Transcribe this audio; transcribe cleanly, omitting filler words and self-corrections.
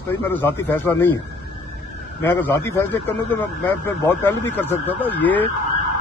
मेरा ज़ाती फैसला नहीं है। मैं अगर ज़ाती फैसले करने तो मैं फिर बहुत पहले भी कर सकता था। ये।